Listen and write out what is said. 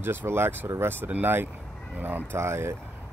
Just relax for the rest of the night. You know, I'm tired.